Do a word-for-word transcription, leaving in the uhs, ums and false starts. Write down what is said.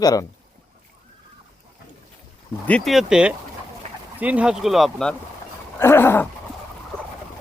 কারণ। দ্বিতীয়তে, চীন হাঁসগুলো আপনার।